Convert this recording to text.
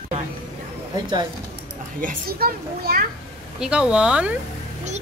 High chai. Yes. 이건 뭐야? 이거 one.